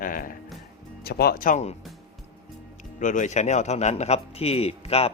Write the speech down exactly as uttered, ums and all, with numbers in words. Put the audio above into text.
เฉพาะช่อง รวยรวย Channel เท่านั้นนะครับที่กล้า